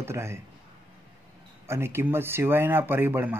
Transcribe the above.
રહે અને કિંમત સિવાયના પરિબળમાં.